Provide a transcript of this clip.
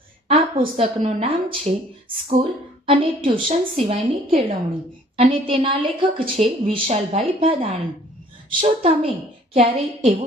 આ પુસ્તકનું નામ છે સ્કૂલ અને ટ્યુશન સિવાયની કેળવણી અને તેના લેખક છે વિશાલભાઈ ભાદાણી. શું તમે ક્યારેય એવું